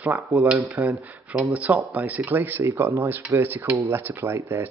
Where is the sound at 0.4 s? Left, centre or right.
Right.